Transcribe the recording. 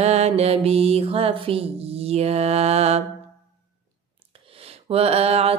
بي خفيا.